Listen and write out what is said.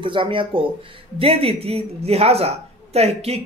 इंतजामिया को दे दी थी, लिहाजा तहकीक।